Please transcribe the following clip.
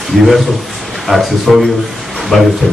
Diversos accesorios, varios.